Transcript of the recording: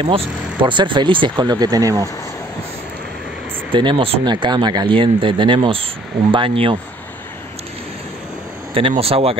Por ser felices con lo que tenemos. Tenemos una cama caliente, tenemos un baño, tenemos agua.